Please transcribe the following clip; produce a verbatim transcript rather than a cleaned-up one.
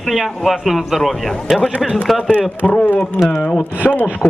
Власного здоров'я. Я хочу більше сказати про е, от сьому школу.